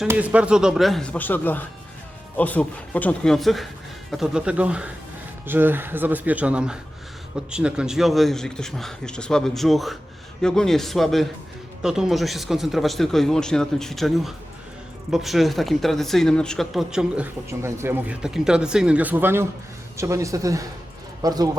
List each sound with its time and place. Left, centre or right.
0.0 s speech: centre